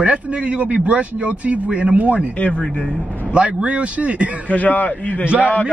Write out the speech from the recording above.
But that's the nigga you gonna be brushing your teeth with in the morning. Every day. Like real shit. Cause y'all either y'all.